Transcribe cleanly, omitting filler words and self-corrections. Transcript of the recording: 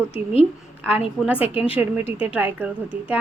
होती मी आणि पुन्हा सेकंड शेड मी तिथे ट्राय करत होती. त्या.